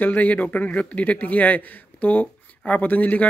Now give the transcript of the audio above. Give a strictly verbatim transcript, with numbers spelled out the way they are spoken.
चल रही है, डॉक्टर ने डिटेक्ट किया है, तो आप पतंजलि का।